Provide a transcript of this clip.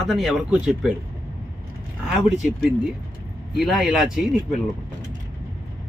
బాధని ఎవరికో చెప్పాడు. ఆవిడ చెప్పింది, ఇలా ఇలా చేయి నీకు పిల్లలు పుడతారు.